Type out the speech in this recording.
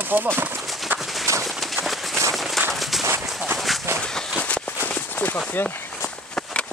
På da. Stor kakke igjen.